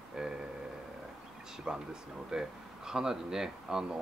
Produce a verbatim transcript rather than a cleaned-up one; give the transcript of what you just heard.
えー、指板ですので、かなりね、あの。